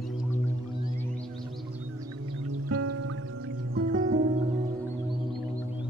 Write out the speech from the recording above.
(no speech)